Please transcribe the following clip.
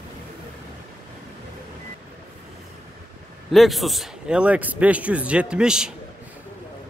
Lexus LX 570.